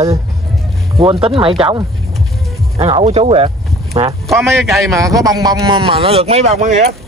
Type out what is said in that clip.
Quên tính mày chồng. Ăn ổi của chú kìa. Nè. Có mấy cái cây mà có bông bông mà nó được mấy bông á nghĩa.